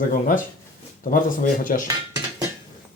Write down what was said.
Zaglądać, to warto sobie chociaż.